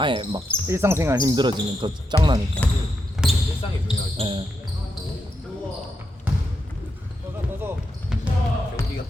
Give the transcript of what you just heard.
아예 막 일상생활 힘들어지면 더 짱나니까. 일상이 중요하지. 예. 경기가.